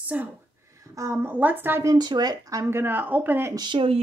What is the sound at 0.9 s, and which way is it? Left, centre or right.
Speech, right.